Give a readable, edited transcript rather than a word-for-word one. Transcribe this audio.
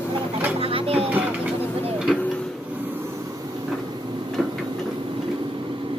Bagus আমাদের।